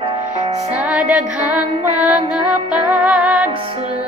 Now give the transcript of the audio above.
Sa daghang mga pagsulay.